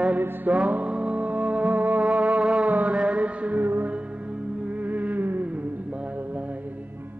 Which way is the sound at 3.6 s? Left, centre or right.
Right.